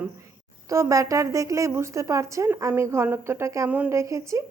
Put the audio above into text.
তো ব্যাটার দেখলেই বুঝতে পারছেন আমি ঘনত্বটা কেমন রেখেছি।